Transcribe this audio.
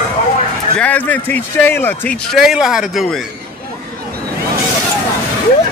Jasmine, teach Jayla. Teach Jayla how to do it.